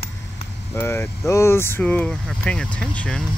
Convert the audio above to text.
But those who are paying attention